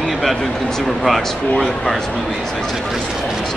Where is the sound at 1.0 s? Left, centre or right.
Centre.